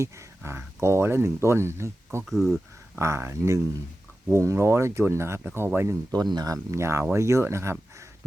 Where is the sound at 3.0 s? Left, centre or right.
Right.